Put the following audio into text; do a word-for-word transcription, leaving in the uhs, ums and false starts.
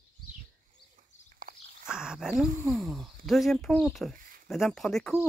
Ah ben non, deuxième ponte. Madame prend des cours.